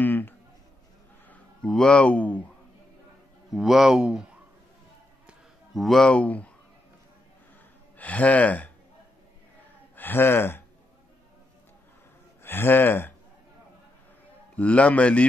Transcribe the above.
Vav, vav, vav, he, he, he, lam elif.